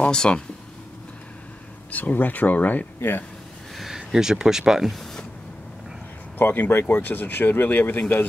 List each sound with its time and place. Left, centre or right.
0.0 s speech: centre
1.9 s speech: left
3.0 s speech: left
3.7 s speech: centre
6.3 s speech: left